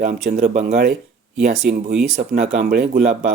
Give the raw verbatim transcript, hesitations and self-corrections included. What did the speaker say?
Ramchandra Bangale, Yasin Bhui, Sapna Kamble, Gulab.